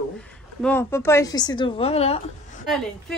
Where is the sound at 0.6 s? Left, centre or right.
Centre.